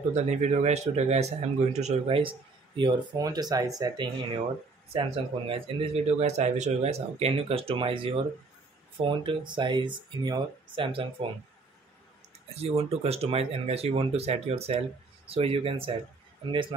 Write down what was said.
To the new video guys. Today guys I am going to show you guys your font size setting in your Samsung phone guys. In this video guys I will show you guys how can you customize your font size in your Samsung phone. As you want to customize and guys you want to set yourself, so you can set. And guys